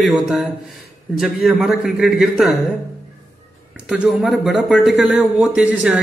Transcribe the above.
भी होता है। जब ये हमारा कंक्रीट गिरता है तो जो हमारा बड़ा पार्टिकल है वो तेजी से आएगा।